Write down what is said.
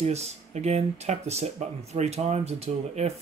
Again, tap the set button 3 times until the F